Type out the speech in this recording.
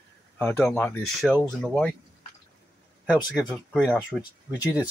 I don't like these shelves in the way. Helps to give the greenhouse rigidity.